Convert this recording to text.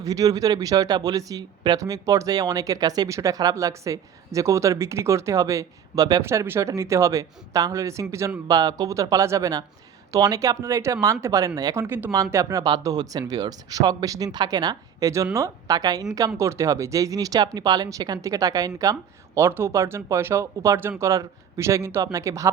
ভিডিওর ভিতরে বিষয়টা বলেছি, প্রাথমিক পর্যায়ে অনেকের কাছে বিষয়টা খারাপ লাগছে যে কবুতর বিক্রি করতে হবে বা ব্যবসার বিষয়টা নিতে হবে, তা হলে রেসিং পিজন বা কবুতর পালা যাবে না। তো অনেকে আপনারা এটা মানতে পারেন না, এখন কিন্তু মানতে আপনারা বাধ্য হচ্ছেন ভিউয়ার্স। শখ বেশি দিন থাকে না, এজন্য টাকা ইনকাম করতে হবে। যেই জিনিসটা আপনি পালেন সেখান থেকে টাকা ইনকাম, অর্থ উপার্জন, পয়সা উপার্জন করার বিষয় কিন্তু আপনাকে ভাব।